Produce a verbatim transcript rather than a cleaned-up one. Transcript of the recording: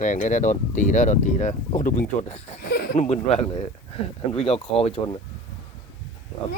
รงเดี๋ยวโดนตีนะโดนตีนะโอ้ดูวิ่งชน มันมึนมากเลยมันวิ่งเอาคอไปชน เอา